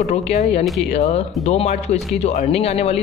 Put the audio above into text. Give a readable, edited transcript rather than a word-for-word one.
Draw किया है, यानी कि 2 मार्च को इसकी जो अर्निंग आने वाली।